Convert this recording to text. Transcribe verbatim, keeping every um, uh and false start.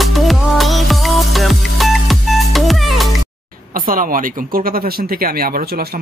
আসসালামু আলাইকুম, কলকাতা ফ্যাশন থেকে আমি আবারও চলে আসলাম।